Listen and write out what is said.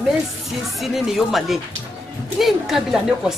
Mɛn sinsinin ni yo male. Ni n kabila ne kɔ.